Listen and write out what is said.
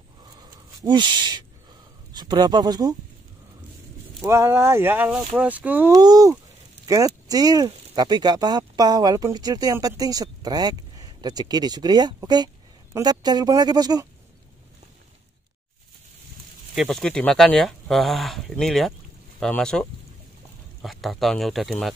Wush, seberapa bosku? Walah ya Allah bosku, kecil tapi gak apa-apa, walaupun kecil itu yang penting strike. Rezeki disyukuri ya. Oke, mantap, cari lubang lagi bosku. Oke bosku, dimakan ya. Wah, ini lihat, wah, masuk. Wah, taunya udah dimakan.